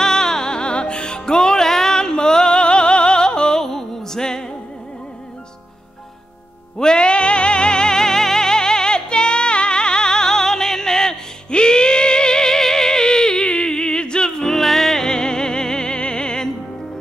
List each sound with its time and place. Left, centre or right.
0.0 s music: centre
6.8 s music: left